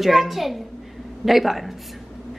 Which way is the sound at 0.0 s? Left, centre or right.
Centre.